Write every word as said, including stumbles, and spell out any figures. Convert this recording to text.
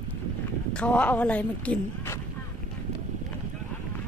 เขาเอาอะไรมากิน